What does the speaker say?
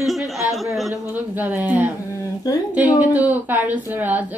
Ever. Nabusog kami. Thank you to Carlos Garage.